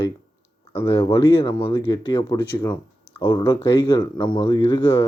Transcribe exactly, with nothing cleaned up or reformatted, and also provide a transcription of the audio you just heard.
அந்த வழியை நம்ம வந்து கெட்டியாக பிடிச்சிக்கணும். அவரோட கைகள் நம்ம வந்து இறுக.